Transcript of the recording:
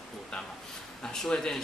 负担嘛。那数位电。